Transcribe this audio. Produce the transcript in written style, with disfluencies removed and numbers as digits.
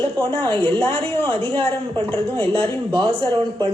போனா எல்லாரையும் அதிகாரம் பண்றதும் எல்லாரையும் பாஸ் அரவுண்ட்.